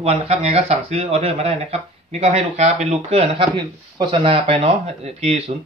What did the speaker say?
วันนะครับไงก็สั่งซื้อออเดอร์มาได้นะครับ นี่ก็ให้ลูกค้าเป็นลูเกอร์นะครับ ที่โฆษณาไปเนาะ P0